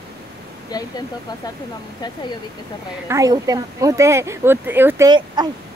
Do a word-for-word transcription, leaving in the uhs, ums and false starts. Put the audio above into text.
Ya intentó pasarse una muchacha y yo vi que se regresó. Ay, usted, usted, usted, usted, ay.